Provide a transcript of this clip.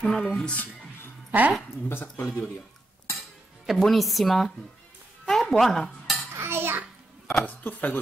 Una lunga. Buonissima. Eh? In base a quale teoria? È buonissima? È buona. Allora, se tu fai così.